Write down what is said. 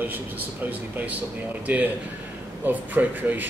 Relationships are supposedly based on the idea of procreation.